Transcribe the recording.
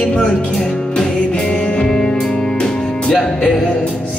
Mörker, baby. Jag.